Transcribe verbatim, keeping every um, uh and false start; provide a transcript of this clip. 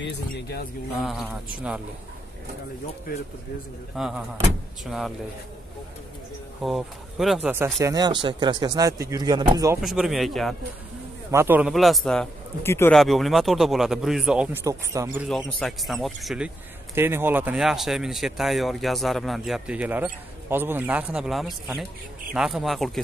Benzinga, gazga. Ha, ha, tushunarli. Hali yopib berib turib benzinga. Ha, ha, ha, tushunarli. Xo'p, ko'ryapsizlar, состояние yaxshi, краска sini aytdik, yurgani bir yuz oltmish bir ming ekan. Motorini bilasizlar, ikki to'rt объем li motorda bo'ladi, bir yuz oltmish to'qqizdan bir yuz oltmish sakkizdan ot kuchilik. Texnik holatini yaxshi, minishga tayyor, gazlari bilan deyapti egalari. Hozir buni narxini bilamiz. Qani, narxi ma'qul.